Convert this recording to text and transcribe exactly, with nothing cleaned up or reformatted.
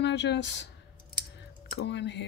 I just go in here.